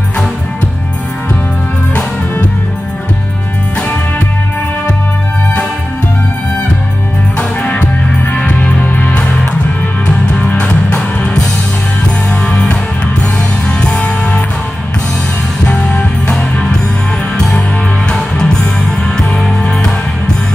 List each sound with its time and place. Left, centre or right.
7.3 s music: centre
10.5 s music: centre
12.4 s music: centre
13.7 s music: centre
15.7 s music: centre
18.1 s music: centre